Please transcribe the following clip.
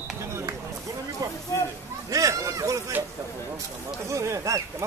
Ναι,